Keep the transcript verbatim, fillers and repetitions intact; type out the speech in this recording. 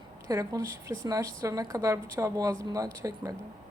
Telefonun şifresini açtırana kadar bıçağı boğazımdan çekmedim.